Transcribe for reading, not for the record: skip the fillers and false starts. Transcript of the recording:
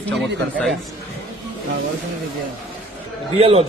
চমৎকার সাইজ। দিয়ে।